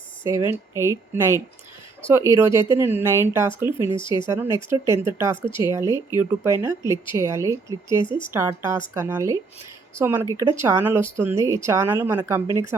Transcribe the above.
7, 8, 9. So ఈరోజైతే నేను 9 టాస్కులు ఫినిష్ చేశాను. Next 10th task చేయాలి. యూట్యూబ్ పైన క్లిక్ చేయాలి. క్లిక్ చేసి స్టార్ట్ టాస్క్ అనాలి. సో మనకి ఇక్కడ ఛానల్ వస్తుంది. ఈ ఛానల్ మన కంపెనీకి.